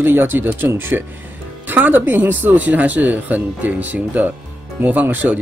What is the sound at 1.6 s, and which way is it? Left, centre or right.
Speech, right.